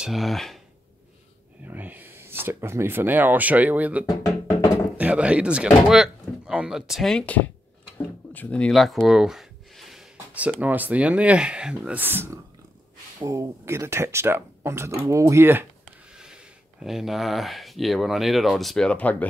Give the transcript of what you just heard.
Anyway, stick with me for now. I'll show you how the heater's going to work on the tank, which with any luck will sit nicely in there. And this will get attached up onto the wall here. And yeah, when I need it, I'll just be able to plug the